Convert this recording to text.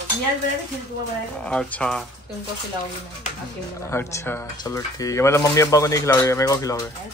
अच्छा। तुमको खिलाऊंगी मैं अकेले। अच्छा चलो ठीक है, मतलब मम्मी अब्बा को नहीं खिलाओगे, मेरे को खिलाओगे?